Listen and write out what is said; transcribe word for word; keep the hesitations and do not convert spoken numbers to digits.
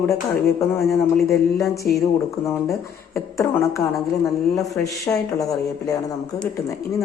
ഇവിടെ കറിവേപ്പെന്ന് പറഞ്ഞാൽ നമ്മളിതെല്ലാം ചെയ്ത് കൊടുക്കുന്നതുകൊണ്ട് എത്ര ഉണക്കാണെങ്കിലും നല്ല ഫ്രഷായിട്ടുള്ള കറിവേപ്പിലയാണ് നമുക്ക് കിട്ടുന്നത്. ഇനി.